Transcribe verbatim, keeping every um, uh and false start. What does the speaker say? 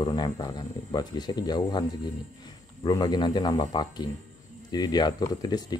Baru nempel kan. Buat saya kejauhan segini. Belum lagi nanti nambah packing. Jadi diatur itu dia sedikit.